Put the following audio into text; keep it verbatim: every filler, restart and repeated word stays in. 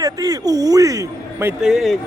ตีอุ้ยไม่ตีอีก